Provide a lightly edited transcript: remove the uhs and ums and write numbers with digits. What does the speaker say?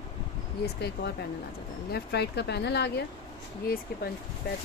ये इसका एक और पैनल आ जाता है, लेफ्ट राइट का पैनल आ गया। ये इसके पैचेस।